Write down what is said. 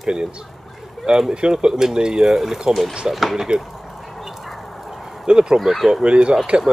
Opinions. If you want to put them in the comments, that'd be really good. The other problem I've got really is that I've kept my